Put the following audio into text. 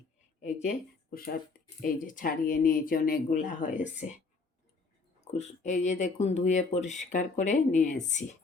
এই যে খোসা এই যে ছাড়িয়ে নিয়েছি, অনেকগুলা হয়েছে। এই যে দেখুন, ধুয়ে পরিষ্কার করে নিয়েছি।